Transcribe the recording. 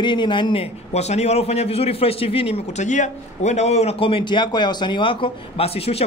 24. Wasanii waliofanya vizuri Fresh TV nimekutajia. Huenda wewe una comment yako ya wasanii wako, basi shusha.